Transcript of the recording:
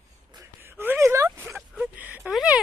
O ne lan? O ne?